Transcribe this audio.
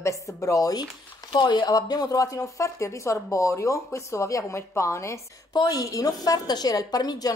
Best Broi. Poi abbiamo trovato in offerta il riso arborio, questo va via come il pane. Poi in offerta c'era il parmigiano.